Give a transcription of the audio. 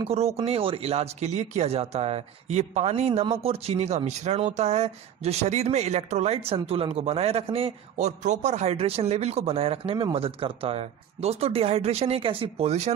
को रोकने और इलाज के लिए किया जाता है। ये पानी, नमक और चीनी का मिश्रण होता है जो शरीर में इलेक्ट्रोलाइट संतुलन को बनाए रखने और proper hydration level को बनाए रखने में मदद करता है। दोस्तों, डिहाइड्रेशन एक ऐसी पोजीशन